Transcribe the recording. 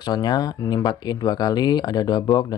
Soundnya ini 4 in 2 kali, ada 2 box dan